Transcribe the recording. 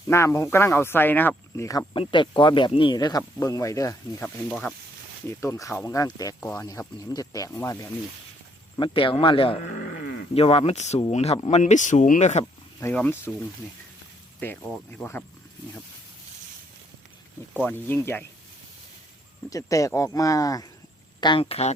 น้ำผมกำลังเอาใส่นะครับ นี่ครับ มันแตกกอแบบนี้เลยครับ เบิ่งไว้เด้อ นี่ครับ เห็นบ่ครับ นี่ต้นข้าวมันกำลังแตกกอนี่ครับ นี่มันจะแตกออกมาแบบนี้ มันแตกออกมาแล้ว อย่าว่ามันสูงนะครับ มันไม่สูงเด้อครับ ให้ว่ามันสูง นี่ แตกออก เห็นบ่ครับ นี่ครับ นี่กอนี้ยิ่งใหญ่ มันจะแตกออกมากลางขา